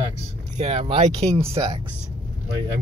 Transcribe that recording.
Yeah, My King Sex. Wait, I'm